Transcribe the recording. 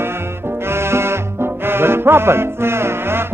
The trumpets.